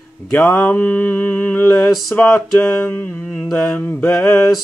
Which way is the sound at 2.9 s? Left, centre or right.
Left.